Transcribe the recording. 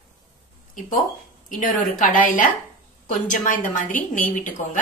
இப்போ இன்னொரு ஒரு கடாயில கொஞ்சமா இந்த மாதிரி நெய் விட்டுக்கோங்க.